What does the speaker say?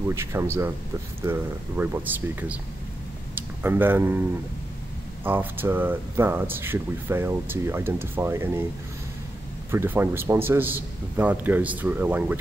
Which comes out the robot speakers. And then after that, should we fail to identify any predefined responses, that goes through a language.